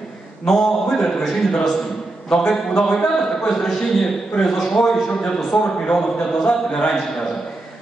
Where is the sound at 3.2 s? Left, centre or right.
Centre.